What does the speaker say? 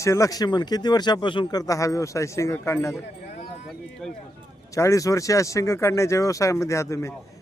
लक्ष्मण, किती वर्षापासून करता हा व्यवसाय शेंग काढण्याचा? 40 वर्ष या शेंग काढण्याच्या व्यवसायामध्ये हा तुम्ही.